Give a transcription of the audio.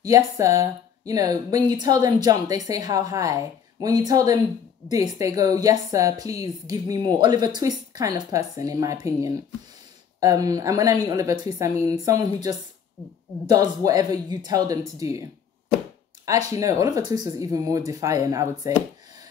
Yes, sir. You know, when you tell them jump, they say how high. When you tell them this, they go, yes, sir, please give me more. Oliver Twist kind of person, in my opinion. And when I mean Oliver Twist, I mean someone who just does whatever you tell them to do. Actually, no, Oliver Twist was even more defiant, I would say.